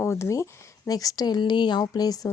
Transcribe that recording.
ಹೋದ್ವಿ. ನೆಕ್ಸ್ಟ್ ಎಲ್ಲಿ ಯಾವ ಪ್ಲೇಸು.